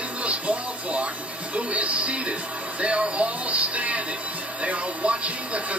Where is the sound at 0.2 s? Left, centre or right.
Right.